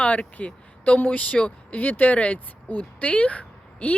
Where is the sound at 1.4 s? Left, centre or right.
Left.